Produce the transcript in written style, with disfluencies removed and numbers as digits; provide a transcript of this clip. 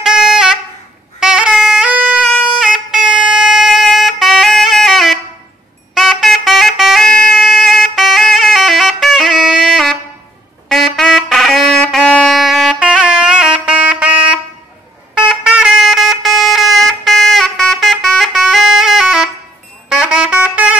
(no speech)